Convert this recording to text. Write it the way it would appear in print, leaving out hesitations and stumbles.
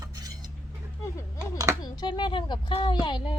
อื้อหืออื้อหืออื้อหือช่วยแม่ทำกับข้าวใหญ่เลย